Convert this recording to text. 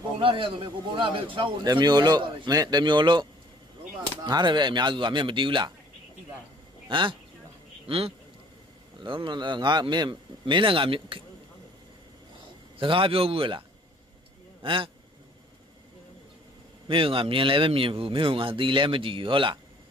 ပုံနာရဲဆိုမင်းကိုပုံနာမင်း6 တမျိုးလို့မင်းတမျိုးလို့ငါးတယ်ပဲအများစုကမင်းမတီးဘူးလား။ သိပါ ဟမ်ဟမ်လုံးငါမင်းလည်းငါစကားပြောဘူးလားဟမ်မင်းကငါမြင်လည်းမမြင်ဘူးမင်းကငါတီလည်းမတီဘူးဟုတ်လား။